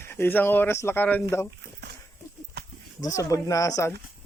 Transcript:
Isang oras lakaran daw. Doon sa Bagnasan.